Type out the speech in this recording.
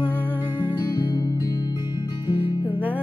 Who loves.